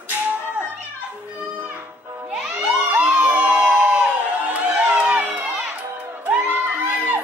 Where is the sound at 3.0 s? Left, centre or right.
Right.